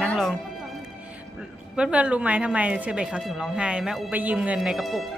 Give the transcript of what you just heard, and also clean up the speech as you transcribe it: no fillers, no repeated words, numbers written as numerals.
นั่งลง เพื่อนๆรู้ไหมทำไมเชอร์เบตเขาถึงร้องไห้แม่อูไปยืมเงินในกระปุก